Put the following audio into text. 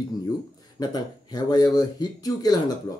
You? නැත්නම් have I ever hit you කියලා අහන්නත් පුළුවන්.